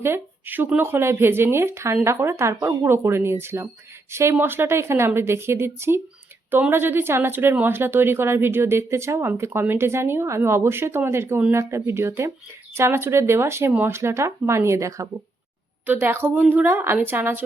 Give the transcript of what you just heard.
শুকনো খোলায় ভেজে নিয়ে ঠান্ডা করে তারপর গুঁড়ো করে নিয়েছিলাম। সেই মশলাটা এখানে আমরা দেখিয়ে দিচ্ছি। তোমরা যদি চানাচুরের মশলা তৈরি করার ভিডিও দেখতে চাও আমাকে কমেন্টে জানিও, আমি অবশ্যই তোমাদেরকে অন্য একটা ভিডিওতে চানাচুরের দেওয়া সেই মশলাটা বানিয়ে দেখাবো। তো দেখো বন্ধুরা, আমি চানাচুর।